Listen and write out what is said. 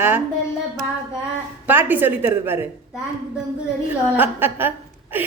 பந்தல்ல பாவக்காய். பாட்டி சொல்லி தருது பாரு. தாங்கு தொங்கு தடி லோலா.